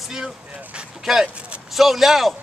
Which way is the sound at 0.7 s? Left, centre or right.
Centre.